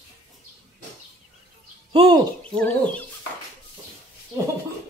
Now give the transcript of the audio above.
Oh! Oh! Oh!